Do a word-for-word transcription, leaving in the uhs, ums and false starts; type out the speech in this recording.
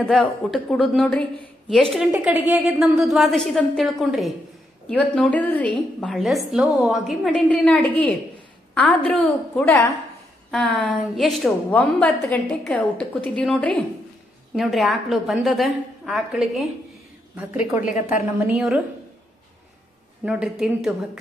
ಅದ ಊಟಕ್ಕೆ ಕುಡೋದು ನೋಡ್ರಿ. ಎಷ್ಟು ಗಂಟೆಗೆ ಅಡುಗೆ ಆಗ್ಯದ ನಮ್ದು ದ್ವಾದಶಿದ ಅಂತ ತಿಳ್ಕೊಂಡ್ರಿ. ಇವತ್ತು ನೋಡಿದ್ರಿ ಬಹಳ ಸ್ಲೋ ಆಗಿ ಮಾಡೇನ್ರಿ ನಾ ಅಡುಗೆ. ಆದರೂ ಕೂಡ ಎಷ್ಟು ಒಂಬತ್ತು ಗಂಟೆಗೆ ಊಟಕ್ಕೆ ಕೂತಿದ್ದೀವಿ ನೋಡ್ರಿ. ನೋಡ್ರಿ ಆಕಳು ಬಂದದ, ಆಕಳಿಗೆ ಭಕ್ರಿ ಕೊಡ್ಲಿಕತ್ತಾರ ನಮ್ಮ ಮನೆಯವರು ನೋಡ್ರಿ. ತಿಂತು ಭಕ್ರಿ.